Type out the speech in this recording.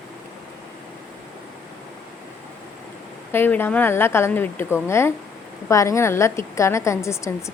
கைவிடாமல் நல்லா கலந்து விட்டுக்கோங்க. பாருங்கள், நல்லா திக்கான கன்சிஸ்டன்சி.